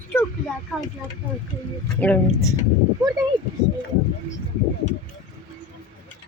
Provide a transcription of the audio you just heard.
Çok güzel kaydıraktan kayıyorsun. Evet. Burada hiçbir şey yok.